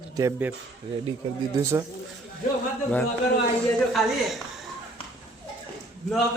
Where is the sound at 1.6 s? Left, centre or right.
Centre.